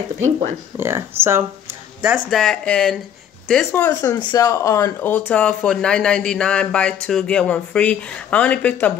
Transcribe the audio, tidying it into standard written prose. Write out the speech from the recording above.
The pink one. Yeah, so that's that. And this one's on sale on Ulta for $9.99. Buy two, get one free. I only picked up